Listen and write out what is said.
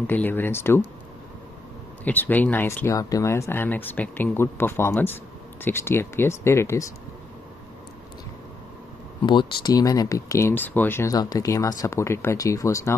Deliverance 2. It's very nicely optimized. I am expecting good performance. 60 FPS, there it is. Both Steam and Epic Games versions of the game are supported by GeForceNow.